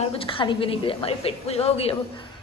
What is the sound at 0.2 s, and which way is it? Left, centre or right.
A woman's voice, centre.